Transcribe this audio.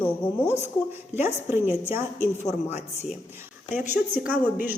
Мозку для сприйняття інформації. А якщо цікаво більш